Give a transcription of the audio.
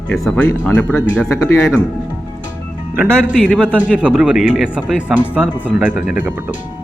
SFI Alappuzha ജില്ലാ secretary ആയിരുന്നു. 2025 ഫെബ്രുവരിയിൽ SFI സംസ്ഥാന പ്രസിഡന്റായി തിരഞ്ഞെടുക്കപ്പെട്ടു.